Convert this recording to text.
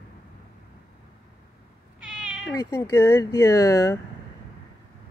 Everything good? Yeah.